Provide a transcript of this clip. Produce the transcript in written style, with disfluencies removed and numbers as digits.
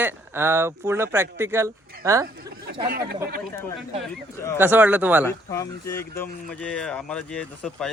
पूर्ण प्रॅक्टिकल. हा, कसं वाटलं तुम्हाला? फार्मचे एकदम म्हणजे आम्हाला जे जसं पाहिजे.